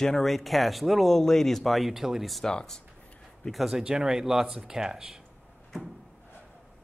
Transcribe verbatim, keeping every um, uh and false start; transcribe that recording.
Generate cash. Little old ladies buy utility stocks because they generate lots of cash.